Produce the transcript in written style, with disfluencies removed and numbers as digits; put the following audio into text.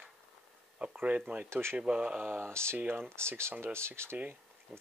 Upgrade my Toshiba C660.